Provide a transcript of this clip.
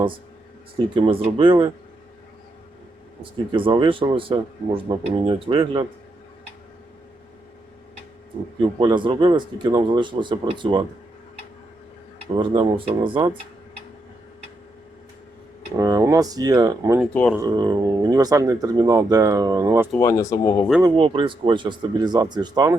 Нас скільки ми зробили, скільки залишилося, можна поміняти вигляд. Півполя зробили, скільки нам залишилося працювати. Вернемо все назад. У нас є монітор, універсальний термінал, де налаштування самого виливу оприскувача, стабілізації штанги.